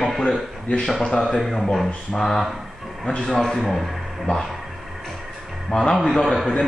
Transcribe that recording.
Oppure riesce a portare a termine un bonus, ma non ci sono altri modi. Bah. Ma Naughty Dog a quei tempi.